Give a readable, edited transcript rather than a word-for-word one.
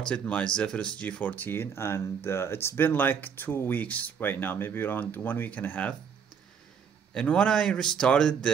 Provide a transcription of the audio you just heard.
My Zephyrus G14, and it's been like 2 weeks right now, maybe around 1 week and a half. And when I restarted